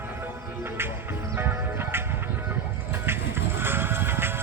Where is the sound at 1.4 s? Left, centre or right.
Right.